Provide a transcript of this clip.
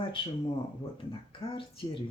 Бачимо от на карті.